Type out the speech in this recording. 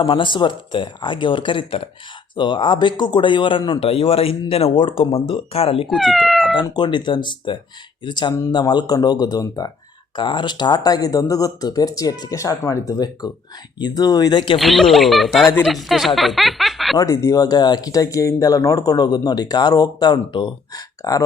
ಮನಸ್ಸು ಬರ್ತದೆ, ಹಾಗೆ ಅವರು ಕರೀತಾರೆ. ಸೊ ಆ ಬೆಕ್ಕು ಕೂಡ ಇವರನ್ನುಂಟ ಇವರ ಹಿಂದೆನೇ ಓಡ್ಕೊಂಬಂದು ಕಾರಲ್ಲಿ ಕೂತಿತ್ತು. ಅದು ಅಂದ್ಕೊಂಡಿತ್ತು ಅನಿಸುತ್ತೆ, ಇದು ಚಂದ ಮಲ್ಕೊಂಡು ಹೋಗೋದು ಅಂತ. ಕಾರು ಸ್ಟಾರ್ಟ್ ಆಗಿದ್ದೊಂದು ಗೊತ್ತು, ಪೆರ್ಚಿ ಎತ್ತಲಿಕ್ಕೆ ಸ್ಟಾರ್ಟ್ ಮಾಡಿದ್ದು ಬೆಕ್ಕು. ಇದು ಇದಕ್ಕೆ ಫುಲ್ಲು ತಲೆ ತಿರುಗಲಿಕ್ಕೆ ಸ್ಟಾರ್ಟ್ ಆಯಿತು. ನೋಡಿ, ಇದು ಇವಾಗ ಕಿಟಕಿಯ ಹಿಂದೆಲ್ಲ ನೋಡ್ಕೊಂಡು ಹೋಗೋದು ನೋಡಿ. ಕಾರು ಹೋಗ್ತಾ ಉಂಟು, ಕಾರು.